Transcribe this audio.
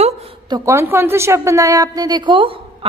तो कौन कौन से शब्द बनाए आपने? देखो।